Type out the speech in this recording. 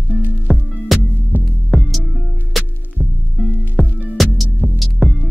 (no speech)